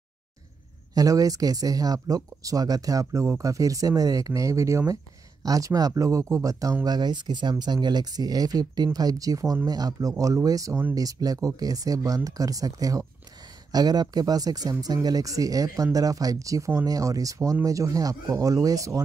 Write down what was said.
Hello guys, कैसे हैं आप लोग। स्वागत है आप लोगों का फिर से मेरे एक नए वीडियो में। आज मैं आप लोगों को बताऊंगा गाइस कि Samsung Galaxy A15 5G phone में आप लोग always on display को कैसे बंद कर सकते हो। अगर आपके पास एक Samsung Galaxy A15 5G phone है और इस फ़ोन में जो है आपको ऑलवेज ऑन